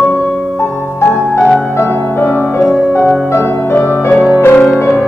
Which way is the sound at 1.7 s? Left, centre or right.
Left.